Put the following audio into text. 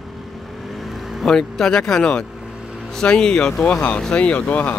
哦，大家看哦，生意有多好，生意有多好。